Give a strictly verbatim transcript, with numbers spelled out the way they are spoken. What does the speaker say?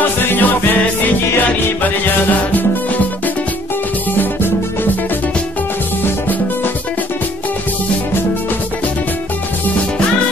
Siri ɲɔgɔn fɛ sinjiya ni badenya la.